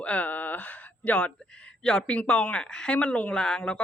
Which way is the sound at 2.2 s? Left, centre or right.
Left.